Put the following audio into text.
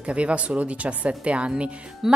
Che aveva solo 17 anni, ma